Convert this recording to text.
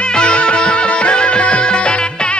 (no speech)